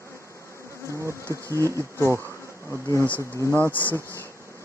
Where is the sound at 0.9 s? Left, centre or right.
Right.